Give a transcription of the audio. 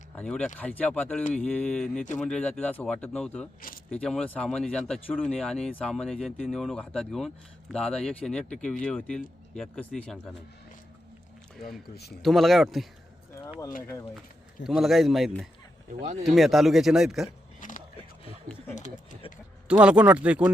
आणि एवढ्या खालच्या पातळीवर हे नेते मंडळी जातील असं वाटत नव्हतं. त्याच्यामुळे सामान्य जनता चिडू नये आणि सामान्य जनते निवडणूक हातात घेऊन दादा 101% विजय होतील यात कसलीही शंका नाही. तुम्हाला काय वाटतंय? आम्हाला नाही काय माहिती. तुम्हाला काहीच माहीत नाही. तुम्ही या तालुक्याचे नाहीत का? तुम्हाला कोण वाटतंय, कोण?